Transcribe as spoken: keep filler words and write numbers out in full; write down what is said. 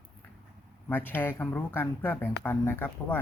มาแชร์ความรู้กันเพื่อแบ่งปันนะครับ เพราะว่า